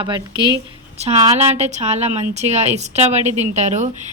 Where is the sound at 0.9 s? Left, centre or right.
Right.